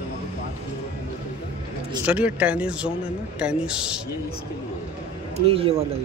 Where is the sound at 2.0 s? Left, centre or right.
Centre.